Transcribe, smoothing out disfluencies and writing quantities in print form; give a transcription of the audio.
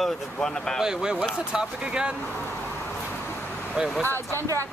Oh, the one about... Wait, wait, what's the topic again? Wait, what's the Gender.